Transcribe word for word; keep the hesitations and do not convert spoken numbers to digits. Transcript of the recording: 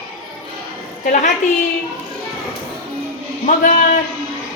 ચલો, હાથી, મગર.